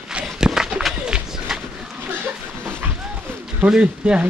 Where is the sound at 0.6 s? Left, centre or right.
Centre.